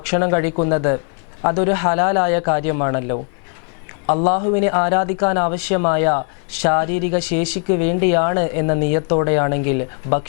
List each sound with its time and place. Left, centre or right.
0.0 s speech: centre